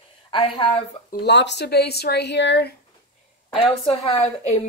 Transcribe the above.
I have lobster base right here. I also have a